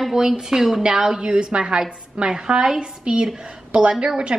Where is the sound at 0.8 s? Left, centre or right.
Right.